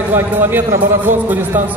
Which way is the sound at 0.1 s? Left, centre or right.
Right.